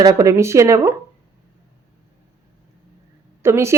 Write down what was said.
করে মিশিয়ে নেব। তো মিশিয়ে